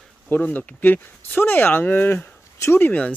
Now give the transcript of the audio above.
그런 느낌. 순의 양을 줄이면서.